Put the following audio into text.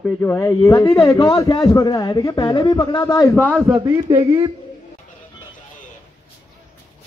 पे जो है ये सनी ने एक और कैच पकड़ा है। देखिए पहले भी पकड़ा था, इस बार संदीप नेगी।